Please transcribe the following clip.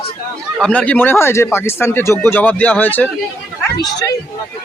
আপনার কি মনে হয় যে পাকিস্তানকে যোগ্য জবাব দেওয়া হয়েছে? হ্যাঁ, নিশ্চয়ই।